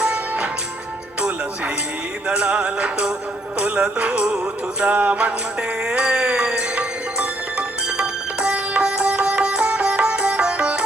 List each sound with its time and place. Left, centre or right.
0.0 s music: right
2.2 s music: right
8.8 s sitar: right